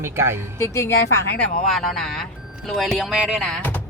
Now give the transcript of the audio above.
มีไก่ จริงๆ ยายฝากให้ตั้งแต่เมื่อวานแล้วนะ รวยเลี้ยงแม่ด้วยนะ